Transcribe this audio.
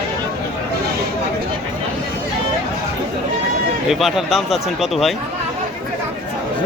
এই পাঁঠার দাম চাচ্ছেন কত ভাই?